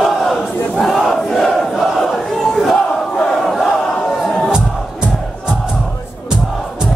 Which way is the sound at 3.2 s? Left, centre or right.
Centre.